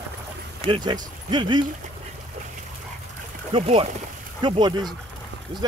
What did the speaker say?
Get it, Tex. Get it, Diesel. Good boy. Good boy, Diesel. This is